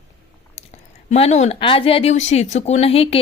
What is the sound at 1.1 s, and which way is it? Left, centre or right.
Speech, left.